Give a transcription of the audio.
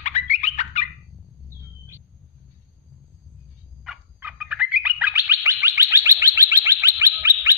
(no speech)